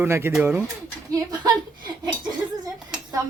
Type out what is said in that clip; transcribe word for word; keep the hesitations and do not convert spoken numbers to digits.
નાખી દેવાનું. એ પણ એકચ્યુઅલી શું છે? તમે.